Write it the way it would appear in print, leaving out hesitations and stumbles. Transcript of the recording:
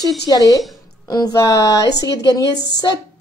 Suite y aller. On va essayer de gagner cette